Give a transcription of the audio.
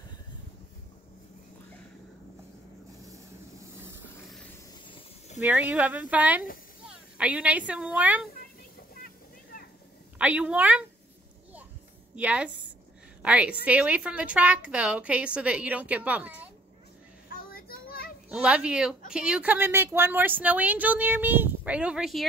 Mary, you having fun? Yeah. Are you nice and warm? Are you warm? Yeah. Yes? All right, stay away from the track, though, okay, so that you don't get bumped. A little one? Love you. Can you come and make one more snow angel near me? Right over here.